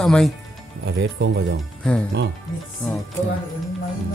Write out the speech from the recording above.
Mai. A rate khong ka zong. Maw. Okay.